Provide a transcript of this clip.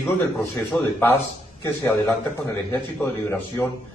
Del proceso de paz que se adelanta con el Ejército de Liberación.